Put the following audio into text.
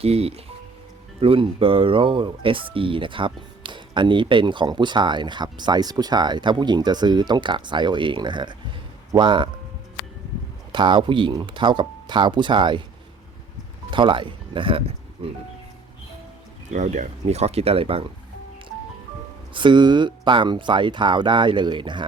รุ่น Burrow SE นะครับ อันนี้เป็นของผู้ชายนะครับไซส์ผู้ชาย ถ้าผู้หญิงจะซื้อต้องกะไซส์เอาเองนะฮะ ว่า เท้าผู้หญิงเท่ากับเท้าผู้ชาย เท่าไหร่นะฮะ เราเดี๋ยวมีข้อคิดอะไรบ้าง ซื้อตามไซส์เท้าได้เลยนะฮะ